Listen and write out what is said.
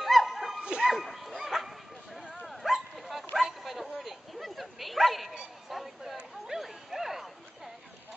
By the hoarding. He looks amazing. Really good.